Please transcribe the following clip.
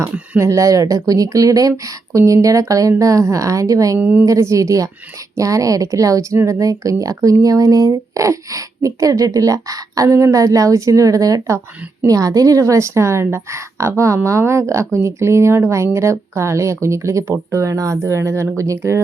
എല്ലാവരുമായിട്ട് കുഞ്ഞിക്കിളിയുടെയും കുഞ്ഞിന്റെ കളി കണ്ട് ആൻറ്റി ഭയങ്കര ചിരിയാണ്. ഞാൻ ഇടയ്ക്ക് ലവ് ചിഹ്നം ഇടുന്നത് ആ കുഞ്ഞവനെ നിക്കറിട്ടിട്ടില്ല, അതും കൊണ്ടാണ് ലവ് ചിഹ്നം ഇടുന്നത് കേട്ടോ. ഇനി അതിനൊരു പ്രശ്നമാകണ്ട. അപ്പോൾ അമ്മാമ്മ ആ കുഞ്ഞിക്കിളീനോട് ഭയങ്കര കളിയാണ്. കുഞ്ഞിക്കിളിക്ക് പൊട്ട് വേണം, അത് വേണം, ഇത് വേണം. കുഞ്ഞിക്കിളി.